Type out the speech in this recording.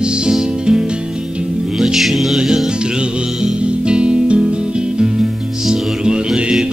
Ночная трава, сорванный.